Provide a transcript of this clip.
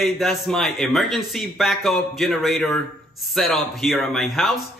That's my emergency backup generator setup here at my house.